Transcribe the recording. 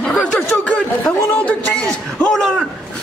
Oh gosh, they're so good. I want all the cheese. Hold on.